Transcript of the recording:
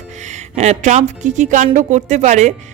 হ্যাঁ, ট্রাম্প কী কী কাণ্ড করতে পারে।